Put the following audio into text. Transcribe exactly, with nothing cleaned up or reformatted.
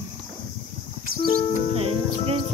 Okay, let's go.